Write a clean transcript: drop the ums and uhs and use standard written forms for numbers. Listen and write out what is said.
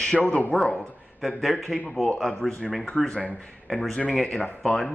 Show the world that they're capable of resuming cruising and resuming it in a fun,